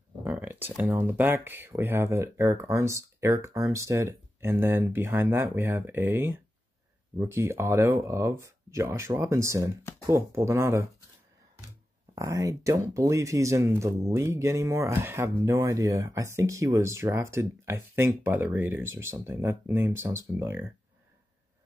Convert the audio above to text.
All right, and on the back we have it Arik Armstead, and then behind that we have a rookie auto of Josh Robinson. Cool, pulled an auto. I don't believe he's in the league anymore. I have no idea. I think he was drafted, I think, by the Raiders or something. That name sounds familiar.